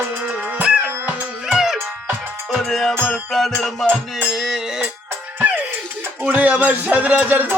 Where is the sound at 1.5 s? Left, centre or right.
Centre.